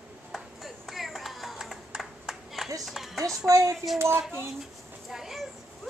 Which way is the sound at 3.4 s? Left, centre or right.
Right.